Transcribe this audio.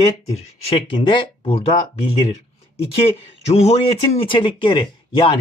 Cumhuriyettir şeklinde burada bildirir. 2. Cumhuriyetin nitelikleri yani